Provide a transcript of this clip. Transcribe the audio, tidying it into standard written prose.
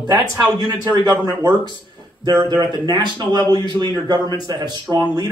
That's how unitary government works. They're at the national level, usually in your governments that have strong leaders.